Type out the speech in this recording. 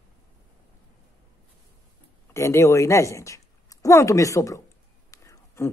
Entendeu aí, né, gente? Quanto me sobrou? Um